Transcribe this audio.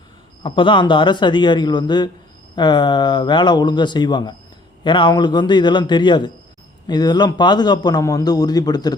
அப்போ தான் அந்த அரசு அதிகாரிகள் வந்து வேலை ஒழுங்காக செய்வாங்க. ஏன்னா அவங்களுக்கு வந்து இதெல்லாம் தெரியாது. இதெல்லாம் பாதுகாப்பை நம்ம வந்து உறுதிப்படுத்துறது.